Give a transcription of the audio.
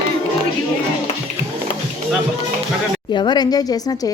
ఎవరు ఎంజాయ్ చేసినా.